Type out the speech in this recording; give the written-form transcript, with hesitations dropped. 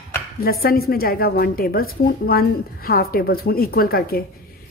लहसुन इसमें जाएगा 1 tablespoon, 1/2 tablespoon equal करके।